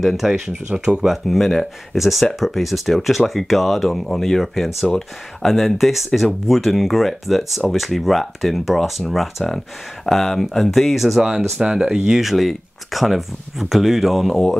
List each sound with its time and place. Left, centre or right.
0.2 s speech: centre
1.1 s speech: centre